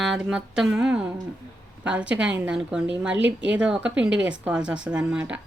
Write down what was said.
అది మొత్తము పలచగా అయిందనుకోండి, మళ్ళీ ఏదో ఒక పిండి వేసుకోవాల్సి వస్తుంది అనమాట.